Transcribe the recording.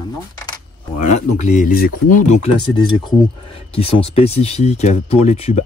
Voilà, donc les écrous. Donc là, c'est des écrous qui sont spécifiques pour les tubes.